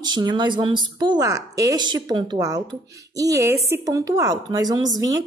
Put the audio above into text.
Nós vamos pular este ponto alto e esse ponto alto. Nós vamos vir